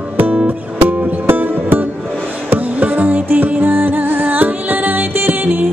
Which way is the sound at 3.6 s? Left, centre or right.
Right.